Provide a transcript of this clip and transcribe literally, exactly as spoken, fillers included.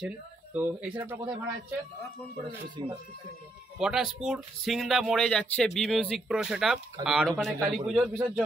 তো এই সেটআপটা কোথায় ভাড়া যাচ্ছে? পটাশপুর সিংদা মোড়ে যাচ্ছে B music pro setup. আর ওখানে কালী পুজোর বিসর্জন।